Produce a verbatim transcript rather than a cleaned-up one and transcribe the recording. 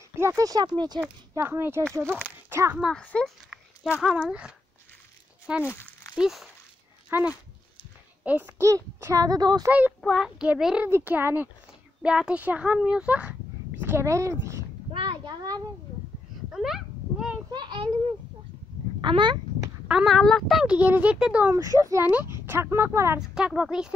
Biz ateş yapmaya yakmaya çalışıyorduk. Çakmaksız yakamadık. Yani biz hani eski çağda da olsaydık geberirdik yani. Bir ateş yakamıyorsak biz geberirdik. Ha, yakarız. Ama neyse elimiz var. Ama ama Allah'tan ki gelecekte doğmuşuz yani çakmak var artık, çakmakla.